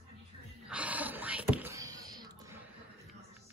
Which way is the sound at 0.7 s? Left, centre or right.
Centre.